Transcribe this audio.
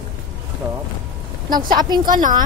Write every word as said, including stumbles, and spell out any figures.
Sarap. Nag-shopping ka na?